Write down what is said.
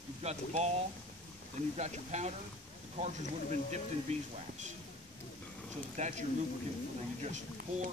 You've got the ball, then you've got your powder. The cartridge would have been dipped in beeswax. So that's your lubricant for you just pour.